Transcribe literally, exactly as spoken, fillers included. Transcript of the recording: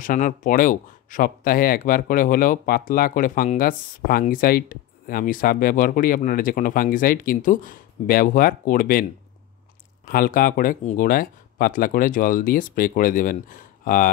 বসানোর পরেও সপ্তাহে একবার করে হলেও পাতলা করে ফাঙ্গাস ফাঙ্গিসাইড, আমি সাব ব্যবহার করি, আপনারা যে কোনো ফাঙ্গিসাইড কিন্তু ব্যবহার করবেন। হালকা করে গোড়ায় পাতলা করে জল দিয়ে স্প্রে করে দেবেন। আর।